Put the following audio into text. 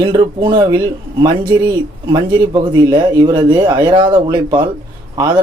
இன்று பூனேவில் மஞ்சிரி பகுதியில் இவரது அயராத உழைப்பால்.